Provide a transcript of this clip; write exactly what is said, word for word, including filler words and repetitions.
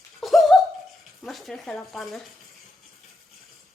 Masz trochę lapane.